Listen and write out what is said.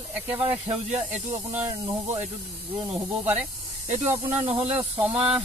একেবাৰে সেউজীয়া, এইটো আপোনাৰ নহ'ব, এইটো গ্ৰ' নহ'বও পাৰে। এইটো আপোনাৰ নহ'লেও 6 মাহ।